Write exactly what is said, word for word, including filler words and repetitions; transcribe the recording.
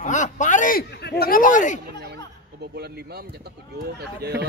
Ah, Pari. Tengah Pari. Kebobolan lima mencetak tujuh kayak itu aja ya.